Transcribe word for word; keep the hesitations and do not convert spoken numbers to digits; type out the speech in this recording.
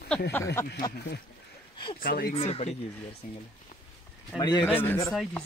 एक मेरे बड़ी चीज यार, single. And the man inside is.